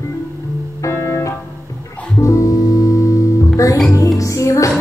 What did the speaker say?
毎日は。